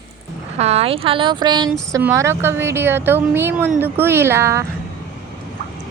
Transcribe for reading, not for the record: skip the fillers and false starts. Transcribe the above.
Hi hello friends, మరొక వీడియోతో మీ ముందుకు ఇలా.